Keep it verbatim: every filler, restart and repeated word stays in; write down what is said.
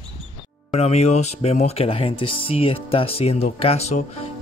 Bueno amigos, vemos que la gente sí está haciendo caso.